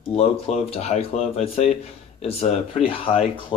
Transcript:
Low clove to high clove. I'd say it's a pretty high